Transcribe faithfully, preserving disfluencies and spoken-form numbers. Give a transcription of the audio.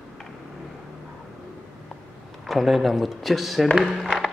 Còn đây là một chiếc xe buýt.